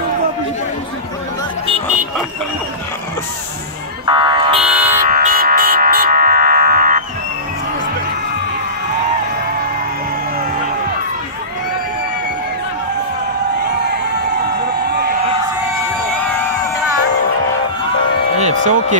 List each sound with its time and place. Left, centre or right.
4.0 s buzzer: centre
13.7 s crowd: right
18.6 s a sound: right